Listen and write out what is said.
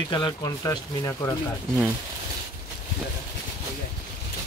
Colour contrast Mina করা কাজ।